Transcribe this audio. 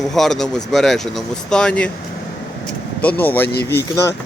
В гарному збереженому стані. Тоновані вікна.